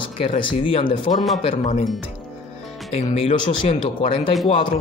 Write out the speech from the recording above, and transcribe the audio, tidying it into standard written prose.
Que residían de forma permanente. En 1844